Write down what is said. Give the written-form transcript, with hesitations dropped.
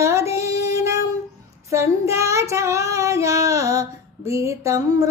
दीनं संध्या छाया भीतं.